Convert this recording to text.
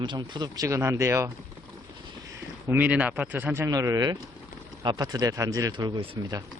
엄청 푸둡지근한데요. 우미린 아파트 산책로를 아파트 내 단지를 돌고 있습니다.